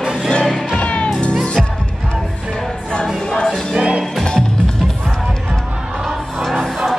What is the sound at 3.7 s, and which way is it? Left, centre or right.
Music, right.